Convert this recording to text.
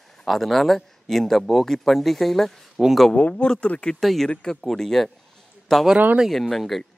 அதனால இந்த போகி பண்டிகையில் உங்கள் ஒவ்வொருத்தர்கிட்ட இருக்கக்கூடிய தவறான எண்ணங்கள்.